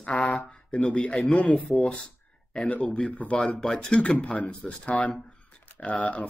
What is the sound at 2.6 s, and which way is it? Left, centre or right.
Speech, left.